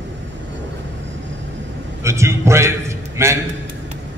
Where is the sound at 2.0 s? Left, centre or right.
Centre.